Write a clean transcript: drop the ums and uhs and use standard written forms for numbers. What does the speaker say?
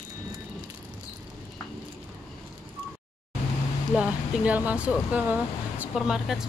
Lah, tinggal masuk ke supermarket.